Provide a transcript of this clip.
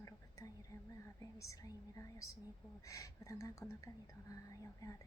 그 땅 이름을 아벨 미스라임이라 하였으니 곧 요단강 건너편이더라. 여호와의 아들.